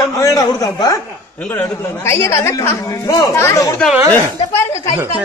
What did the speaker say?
அவன் கொடுத்தான்ப்பா. கைய இந்த பாருங்க, கை.